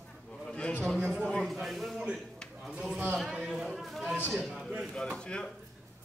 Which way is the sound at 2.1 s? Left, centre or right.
Centre.